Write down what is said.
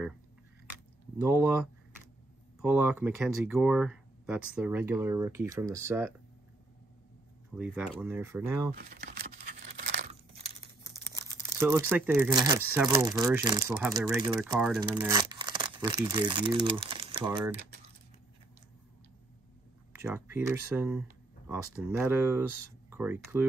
Nola, Pollock, Mackenzie Gore. That's the regular rookie from the set. I'll leave that one there for now. So it looks like they're going to have several versions. They'll have their regular card and then their rookie debut card. Joc Pederson, Austin Meadows, Corey